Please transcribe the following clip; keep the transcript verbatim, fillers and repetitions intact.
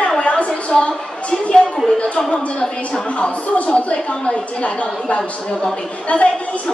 我要先说，今天古林的状况真的非常好，速球最高呢已经来到了一百五十六公里。那在第一场。